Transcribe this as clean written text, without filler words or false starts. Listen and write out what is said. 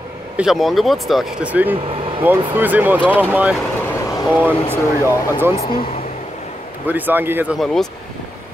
Ich habe morgen Geburtstag, deswegen morgen früh sehen wir uns auch nochmal. Und ja, ansonsten würde ich sagen, gehe ich jetzt erstmal los.